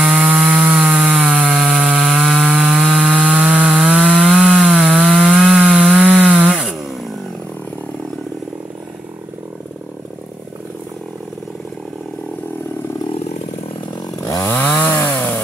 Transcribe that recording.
(no speech)